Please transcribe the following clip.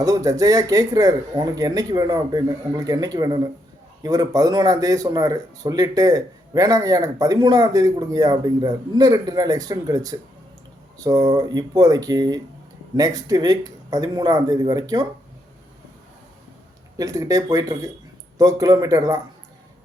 அதுவும் ஜட்ஜையா கேட்குறாரு, உனக்கு என்னைக்கு வேணும் அப்படின்னு, உங்களுக்கு என்னைக்கு வேணும்னு. இவர் 11ஆம் தேதி சொன்னார். சொல்லிவிட்டு வேணாங்கய்யா, எனக்கு 13ஆம் தேதி கொடுங்கய்யா அப்படிங்கிறார். இன்னும் 2 நாள் எக்ஸ்டெண்ட் கழிச்சு. ஸோ இப்போதைக்கு நெக்ஸ்ட் வீக் 13ஆம் தேதி வரைக்கும் இழுத்துக்கிட்டே போயிட்டுருக்கு. தோ கிலோமீட்டர் தான்.